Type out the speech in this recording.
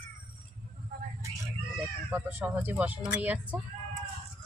দেখেন কত সহজে বসানো হয়ে যাচ্ছে।